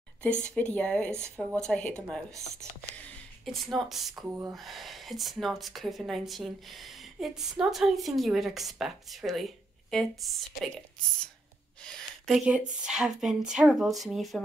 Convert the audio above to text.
This video is for what I hate the most. It's not school. It's not COVID-19. It's not anything you would expect, really. It's bigots. Bigots have been terrible to me for